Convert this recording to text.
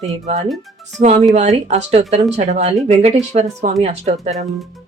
ఇవ్వాలి. స్వామివారి అష్టోత్తరం చదవాలి. వెంకటేశ్వర స్వామి అష్టోత్తరం.